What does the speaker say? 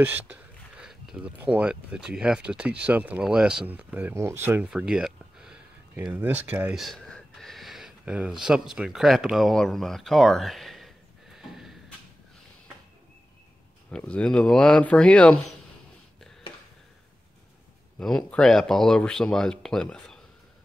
Pushed to the point that you have to teach something a lesson that it won't soon forget. And in this case, something's been crapping all over my car. That was the end of the line for him. Don't crap all over somebody's Plymouth.